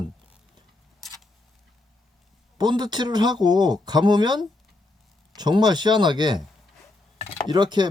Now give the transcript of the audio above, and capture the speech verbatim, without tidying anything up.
본드 칠을 하고 감으면 정말 시원하게 이렇게.